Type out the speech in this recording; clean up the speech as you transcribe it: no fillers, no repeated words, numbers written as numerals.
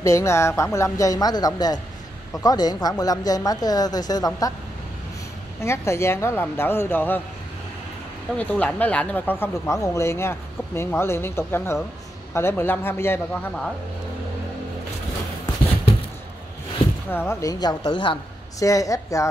Điện là khoảng 15 giây máy tự động đề, còn có điện khoảng 15 giây máy thì sẽ tự động tắt. Nó ngắt thời gian đó làm đỡ hư đồ hơn. Giống như tủ lạnh, máy lạnh nhưng mà con không được mở nguồn liền nha, cúp điện mở liền liên tục ảnh hưởng. Và để 15 20 giây bà con hãy mở. Mất điện dòng tự hành CFG.